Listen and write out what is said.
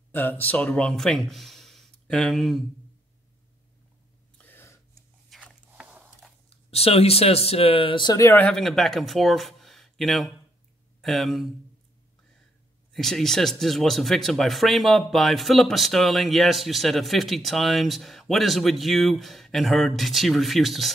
Saw the wrong thing. So he says, so they are having a back and forth, you know. He says this was a victim by frame-up by Philippa Sterling. Yes, you said it 50 times. What is it with you and her? Did she refuse to